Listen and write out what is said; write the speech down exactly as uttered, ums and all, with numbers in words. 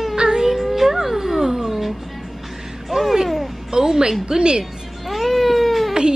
I know. Oh my, oh my goodness.